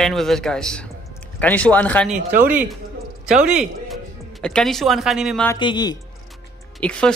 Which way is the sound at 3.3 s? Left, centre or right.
Centre.